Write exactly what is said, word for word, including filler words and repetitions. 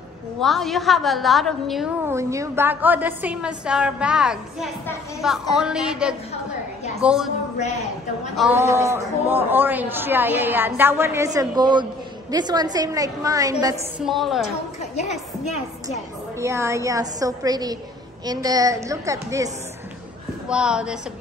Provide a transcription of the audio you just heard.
Wow, you have a lot of new, new bag. Oh, the same as our bag. Yes, that is But only the color. Yes, gold. More red. The one Oh, more orange. Yeah, yeah, yeah. And that one is a gold. This one same like mine, but smaller. Tonka. Yes, yes, yes. Yeah, yeah, so pretty. In the look at this. Wow, there's a